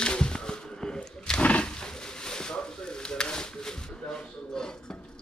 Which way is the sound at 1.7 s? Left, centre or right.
Centre.